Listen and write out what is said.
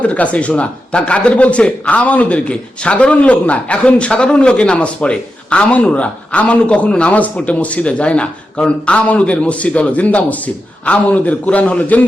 কাছে এসো না। তা কাদের বলছে? আমানুদেরকে, সাধারণ লোক না। এখন সাধারণ লোকে নামাজ পড়ে, আমানুরা। আমানু কখনো নামাজ পড়তে মসজিদে যায় না, কারণ আমানুদের মসজিদ হলো জিন্দা মসজিদ, আমানুদের কোরআন হলো জিন্দা।